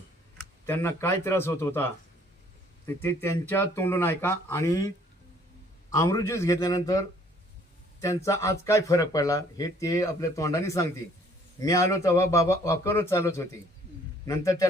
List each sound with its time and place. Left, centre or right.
0.6 s speech: centre
5.9 s speech: centre
8.0 s speech: centre